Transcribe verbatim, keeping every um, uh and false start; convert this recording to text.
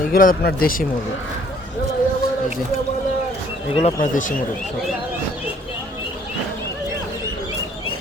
এগুলো আপনার দেশি মোরগ, এই যে এগুলো আপনার দেশি মোরগ সব।